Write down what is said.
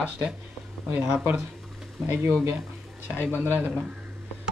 Last है। और यहाँ पर मैगी हो गया, चाय बन रहा है थोड़ा।